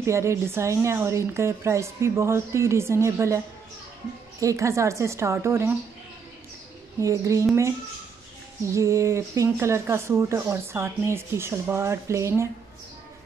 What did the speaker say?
प्यारे डिज़ाइन है और इनका प्राइस भी बहुत ही रीज़नेबल है, 1000 से स्टार्ट हो रहे हैं। ये ग्रीन में, ये पिंक कलर का सूट और साथ में इसकी शलवार प्लेन है।